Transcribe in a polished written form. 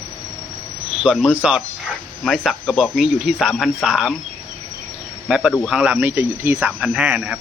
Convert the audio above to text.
ส่วนมือสอด ไม้สักกระบอกนี้อยู่ที่3,300ไม้ประดู่หางลำนี่จะอยู่ที่3,500นะครับ